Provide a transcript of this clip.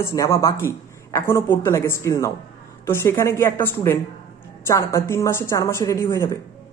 নেওয়া বাকি, এখনও পড়তে লাগে স্টিল now. তো সেখানে গিয়ে একটা স্টুডেন্ট 3 মাসে 4 মাসে রেডি হয়ে যাবে।